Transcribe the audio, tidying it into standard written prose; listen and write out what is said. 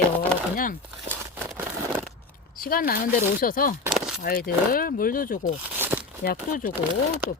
그냥 시간 나는 대로 오셔서 아이들 물도 주고 약도 주고 또.